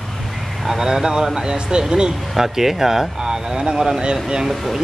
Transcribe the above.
Kadang-kadang orang nak yang straight macam ni. Okey, ha. Kadang-kadang orang nak yang lekuk.